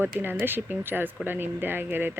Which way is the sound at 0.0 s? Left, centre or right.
Right.